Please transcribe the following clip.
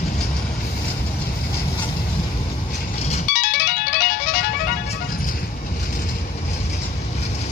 (no speech)